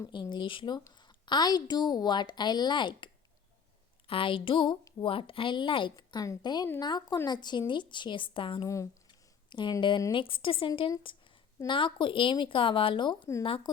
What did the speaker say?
ఇంగ్లీష్లో I do what I like. I do what I like అంటే నాకు నచ్చింది చేస్తాను. And next sentence, నాకు ఏమి కావాలో నాకు.